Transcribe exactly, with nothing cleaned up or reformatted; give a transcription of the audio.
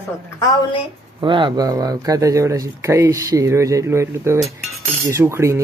ખાવ ને. વાહ વાહ વાહ, ખાધા જેવડા છે, ખાઈ છીએ રોજ એટલું એટલું તો હવે એક દી સુખડી.